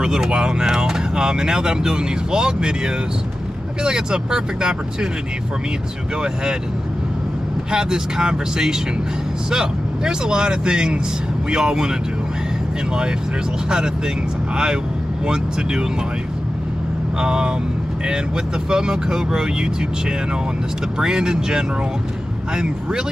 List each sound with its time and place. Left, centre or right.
0.0 s speech: centre
7.7 s speech: centre
14.5 s speech: right
17.2 s speech: right
18.7 s speech: centre
21.0 s speech: centre